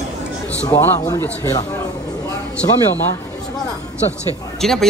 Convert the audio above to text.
吃光了，我们就撤了。吃饱没有，妈？吃饱了。走，撤。今天背。